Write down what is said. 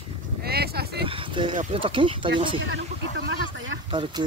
Es así. Te aprieto aquí, está bien así. Un poquito más hasta allá. Para que.